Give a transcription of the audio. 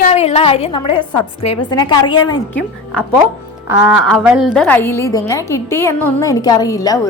ഉള്ള കാര്യം നമ്മുടെ സബ്സ്ക്രൈബേഴ്സിനൊക്കെ അറിയാമായിരിക്കും. അപ്പോൾ അവളുടെ കയ്യിൽ ഇതെങ്ങനെ കിട്ടി എന്നൊന്നും എനിക്കറിയില്ല.